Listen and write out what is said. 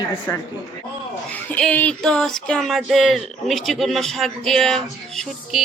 দিছে আর কি। এই তো আজকে আমাদের মিষ্টি কুমড়া শাক দিয়ে শুটকি।